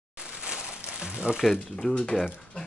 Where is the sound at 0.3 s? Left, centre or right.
Centre.